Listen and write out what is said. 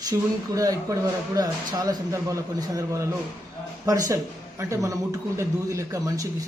శివుని కూడా ఇప్పటి వరకు కూడా చాలా సందర్భాల్లో, కొన్ని సందర్భాలలో పర్సల్ అంటే మనం ముట్టుకుంటే దూది లెక్క మనిషికి.